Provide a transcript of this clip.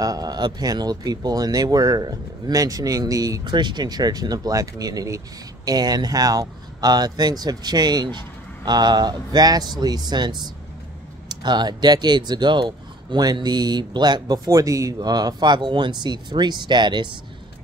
A panel of people, and they were mentioning the Christian church in the black community and how things have changed vastly since decades ago when before the 501c3 status.